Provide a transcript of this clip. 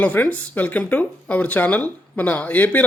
Hello friends, welcome to our channel. మన AP.